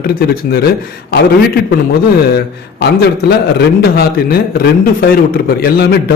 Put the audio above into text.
நன்றி தெரிவிச்சிருந்தாரு. அவர் ரீட்வீட் பண்ணும்போது அந்த இடத்துல 2 ஹார்ட்டின்னு 2 ஃபயர் விட்டுருப்பாரு. எல்லாமே.